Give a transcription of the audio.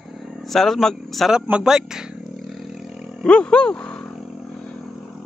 Sarap magbike. Woohoo!